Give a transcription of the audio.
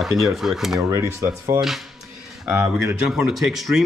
I can hear it's working there already, so that's fine. We're going to jump onto Techstream.